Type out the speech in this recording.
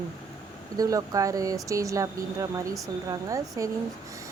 இதில் உட்காரு ஸ்டேஜில் அப்படின்ற மாதிரி சொல்கிறாங்க. சரின்னு.